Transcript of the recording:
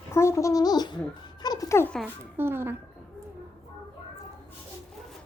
거의 고객님이 살이 붙어 있어요. 얘랑 얘랑.